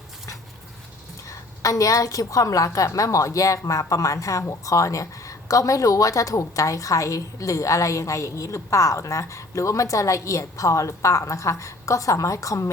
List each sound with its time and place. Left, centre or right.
1.3 s a woman's voice: left